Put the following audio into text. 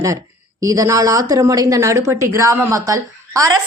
இதனால் ஆத்திரமடைந்த நடுப்பட்டி கிராம மக்கள் அரசு